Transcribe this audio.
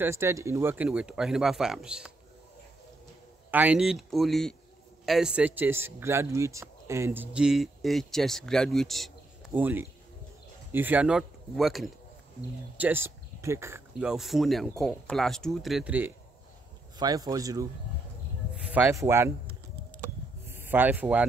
Interested in working with Oheneba Farms? I need only SHS graduate and JHS graduate only. If you are not working, just pick your phone and call +233 540 51 51.